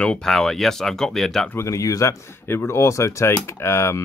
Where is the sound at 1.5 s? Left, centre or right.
Left.